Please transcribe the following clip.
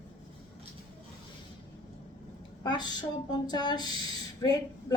550 red.